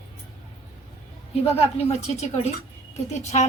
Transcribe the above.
ही बघा आपली मच्छीची कढी किती छान.